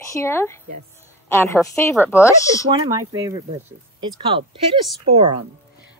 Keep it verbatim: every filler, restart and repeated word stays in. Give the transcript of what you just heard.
Here. Yes. And her favorite bush. This is one of my favorite bushes. It's called Pittosporum.